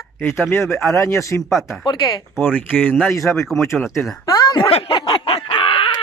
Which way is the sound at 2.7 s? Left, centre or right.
Left.